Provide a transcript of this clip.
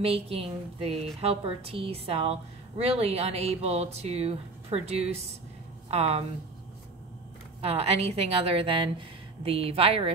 Making the helper T cell really unable to produce anything other than the virus.